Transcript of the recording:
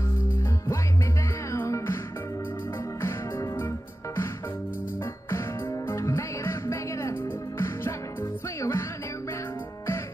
Wipe me down. Back it up, back it up. Drop it, swing it round and round. Hey.